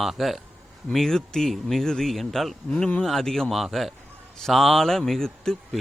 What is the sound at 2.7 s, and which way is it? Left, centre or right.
Speech, left.